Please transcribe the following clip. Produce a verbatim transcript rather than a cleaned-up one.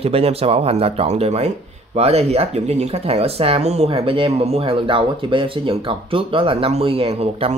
Thì bên em sẽ bảo hành là trọn đời máy. Và ở đây thì áp dụng cho những khách hàng ở xa muốn mua hàng bên em mà mua hàng lần đầu thì bên em sẽ nhận cọc trước đó là năm mươi ngàn hoặc một trăm.